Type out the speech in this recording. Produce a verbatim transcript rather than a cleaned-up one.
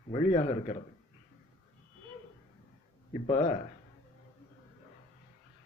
வெளியாக இருக்கிறது. இப்போ.